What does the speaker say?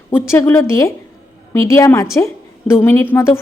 উচ্ছেগুলো দিয়ে মিডিয়াম আঁচে 2 মিনিট মতো।